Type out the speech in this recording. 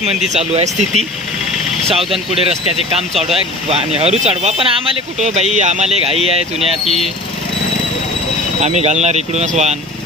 मंदी चालू आहे स्थिती. सावधान, पुढे रस्त्याचे काम चालू आहे आणि हरू चढवा. पण आम्हाला कुठं बाई, आम्हाला घाई आहे चुन्याची, आम्ही घालणार इकडूनच वाहन.